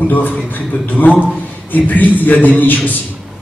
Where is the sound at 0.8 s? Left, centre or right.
Left.